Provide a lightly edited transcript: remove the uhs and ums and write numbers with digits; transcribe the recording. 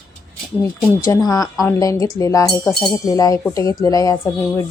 मी कुंचन हा ऑनलाईन घेतलेला आहे. कसा घेतलेला आहे, कुठे घेतलेला आहे याचा मी.